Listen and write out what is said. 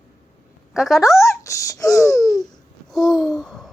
Kakaroç. Oh.